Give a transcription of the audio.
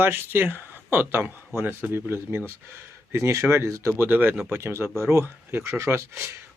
Тачці, ну там вони собі плюс-мінус пізніше вилізуть, то буде видно, потім заберу, якщо щось.